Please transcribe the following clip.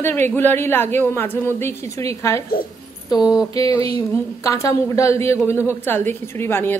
রেগুলারই লাগে, ও মাঝে মধ্যেই খিচুড়ি খায়, তো ওকে ওই কাঁচা মুগ ডাল দিয়ে গোবিন্দভোগ চাল দিয়ে খিচুড়ি বানিয়ে।